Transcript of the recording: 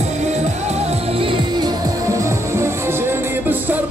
جاني بالشر.